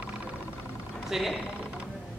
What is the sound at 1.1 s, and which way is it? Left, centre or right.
Speech, centre.